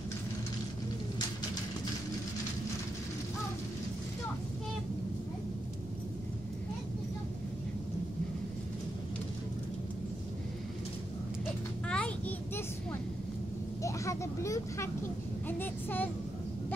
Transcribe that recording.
Oh, stop here. Here's the double. I eat this one. It has a blue packing and it says.